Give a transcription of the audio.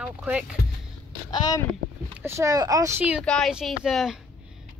Out quick. So I'll see you guys either.